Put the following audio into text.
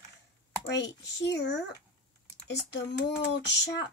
Right here is the moral chapter.